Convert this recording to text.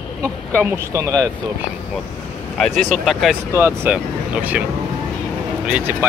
Ну, кому что нравится, в общем, вот. А здесь вот такая ситуация. В общем, видите,